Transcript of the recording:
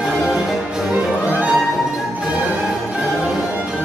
(no speech)